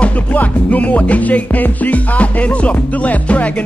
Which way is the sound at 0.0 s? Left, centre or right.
Left.